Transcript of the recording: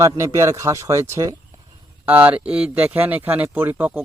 Napier ঘাস হয়েছে। আর এই দেখেন এখানে পরিপক্ক।